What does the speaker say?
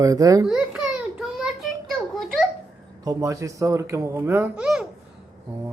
먹어야 돼? 이렇게 하면 더 맛있거든? 더 맛있어? 그렇게 먹으면? 응. 어.